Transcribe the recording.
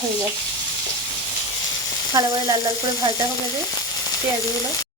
হয়ে যাবে। ভালো করে লাল লাল করে ভাজা হয়ে যাবে পেঁয়াজগুলো।